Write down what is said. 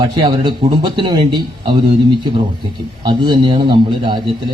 പക്ഷേ അവരുടെ കുടുംബത്തിന് വേണ്ടി അവരൊരുമിച്ച് പ്രവർത്തിക്കും. അത് തന്നെയാണ് നമ്മൾ രാജ്യത്തിലെ.